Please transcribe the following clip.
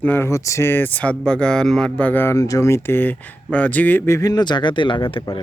আপনার হচ্ছে ছাদ বাগান, মাঠ বাগান, জমিতে বা বিভিন্ন জায়গাতে লাগাতে পারেন।